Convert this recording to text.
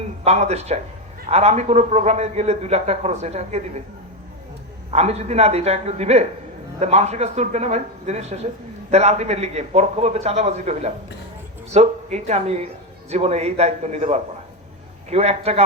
বাংলাদেশ চাই। আর আমি কোনো প্রোগ্রামে গেলে 2 লাখ টাকা খরচ, এটা কে দিবে? আমি যদি না দিই, এটা কেউ দিবে? তা মানুষের কাছে তো উঠবে না ভাই দিনের শেষে। তাহলে আলটিমেটলি গিয়ে পরোক্ষভাবে চাঁদাবাজি তো হইলাম। সো এইটা আমি জীবনে এই দায়িত্ব নিতে পারবো না। কেউ 1 টাকা।